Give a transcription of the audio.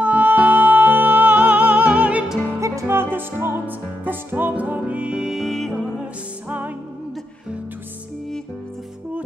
It not the storms are me assigned to see the fruit.